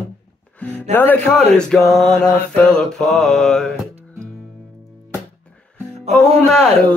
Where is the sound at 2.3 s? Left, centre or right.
Left.